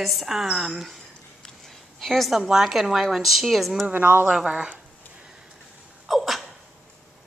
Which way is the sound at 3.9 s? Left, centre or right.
Right.